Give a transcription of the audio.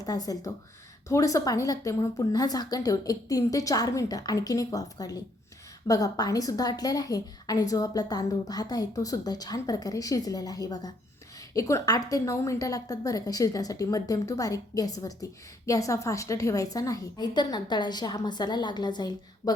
असेल तो. थोडंसं पाणी लागते म्हणून पुन्हा झाकण ठेवून एक 3 ते 4 मिनटं आणखीन एक वाफ काढली. बघा, पाणीसुद्धा आटलेलं आहे आणि जो आपला तांदूळ भात आहे तो सुद्धा छान प्रकारे शिजलेला आहे. बघा, एकूण 8 ते 9 मिनटं लागतात बरं का शिजण्यासाठी, मध्यम टू बारीक गॅसवरती. गॅस हा फास्ट ठेवायचा नाही, नाहीतर ना तळाशी हा मसाला लागला जाईल. बघा.